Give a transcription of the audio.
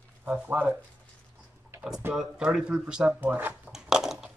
Athletic. That's the 33% point.